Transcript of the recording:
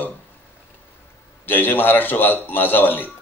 जय जय Maharashtra माझावाले.